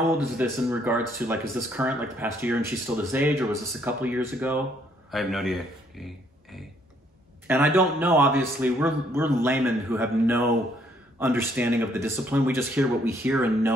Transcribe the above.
Old is this in regards to, like, is this current, like the past year and she's still this age, or was this a couple years ago? I have no idea. And I don't know, obviously, we're laymen who have no understanding of the discipline. We just hear what we hear and know.